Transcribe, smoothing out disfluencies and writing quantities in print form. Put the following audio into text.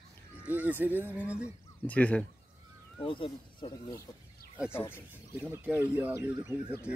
एह् इस एरिया दी जमीन इं'दी? जी सर। ओह् सर, सड़क दे उप्पर। अच्छा, अच्छा, अच्छा। दिक्खो ना, क्या एरिया आ गया, दिक्खो जित्थै।